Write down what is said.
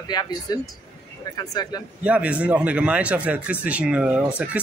Wer wir sind. Oder kannst du erklären? Ja, wir sind auch eine Gemeinschaft aus der